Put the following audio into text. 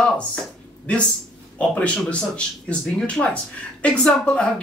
This operation research is being utilized. Example I have